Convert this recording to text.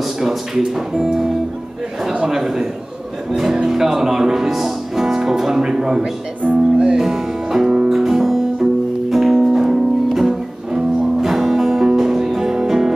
Scots kid. That one over there. Carl and I read this. It's called One Red Rose. Read this. Hey.